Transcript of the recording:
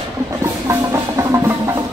(no speech)